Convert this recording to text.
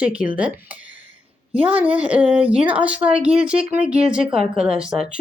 Şekilde. Yani yeni aşklar gelecek mi? Gelecek arkadaşlar.